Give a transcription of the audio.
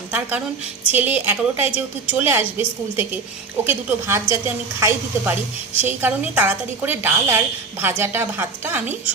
তার কারণ ছেলে 11টায় যেহেতু চলে আসবে স্কুল থেকে, ওকে দুটো ভাত যাতে আমি খাইয়ে দিতে পারি, সেই কারণে তাড়াতাড়ি করে ডাল আর ভাজাটা ভাতটা আমি।